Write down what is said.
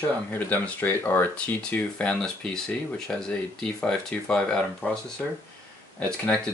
I'm here to demonstrate our T2 fanless PC, which has a D525 Atom processor. It's connected